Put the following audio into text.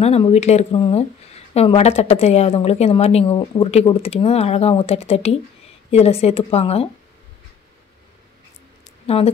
நம்ம வீட்டில் இருக்கிறவங்க வடை தட்ட தெரியாதவங்களுக்கு இந்த மாதிரி நீங்கள் உருட்டி கொடுத்துட்டிங்கன்னா அழகாக அவங்க தட்டி தட்டி இதில் சேர்த்துப்பாங்க. நான் வந்து.